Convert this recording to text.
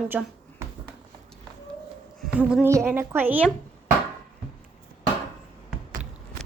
Bunu yerine koyayım.